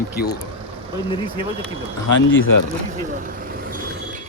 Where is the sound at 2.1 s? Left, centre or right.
Left.